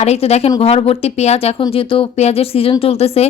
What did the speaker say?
আর এই তো দেখেন ঘর ভর্তি পেঁয়াজ, এখন যেহেতু পেঁয়াজের সিজন চলতেছে।